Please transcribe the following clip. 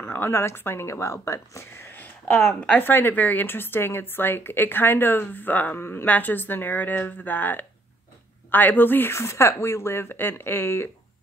Know, I'm not explaining it well, but I find it very interesting. It's like, it kind of matches the narrative that I believe that we live in a